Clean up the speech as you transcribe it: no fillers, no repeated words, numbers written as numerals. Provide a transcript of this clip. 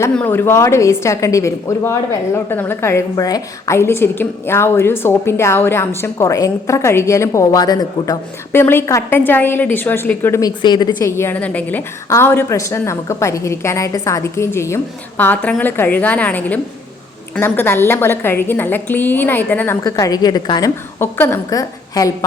നമ്മൾ ഒരുപാട് വേസ്റ്റ് ആക്കേണ്ടി വരും. ഒരുപാട് വെള്ളമിട്ട് നമ്മൾ കഴുകുമ്പോഴേ അതിൽ ശരിക്കും ആ ഒരു സോപ്പിന്റെ ആ ഒരു അംശം എത്ര കഴുകിയാലും പോവാതെ നിൽക്കും കേട്ടോ. അപ്പോൾ നമ്മൾ ഈ കട്ടൻ ചായയിൽ dish wash liquid mix ചെയ്തിട്ട് ചെയ്യുകയാണെന്നുണ്ടെങ്കിൽ ആ ഒരു പ്രശ്നം നമുക്ക് പരിഹരിക്കാനായിട്ട് സാധിക്കുകയും ചെയ്യും. പാത്രങ്ങൾ കഴുകാനാണെങ്കിലും നമുക്ക് നല്ല പോലെ കഴുകി നല്ല ക്ലീനായി തന്നെ നമുക്ക് കഴുകിയെടുക്കാനും ഒക്കെ നമുക്ക് ഹെൽപ്പ്.